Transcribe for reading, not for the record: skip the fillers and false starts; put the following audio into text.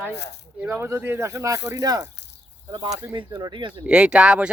এভাবে যদি এই দেশে না করি না, তাহলে বাসে মিলতো না, ঠিক আছে? এই টাকা পয়সা।